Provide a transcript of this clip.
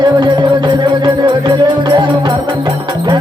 देव जय देव जय देव जय देव जय देव जय देव.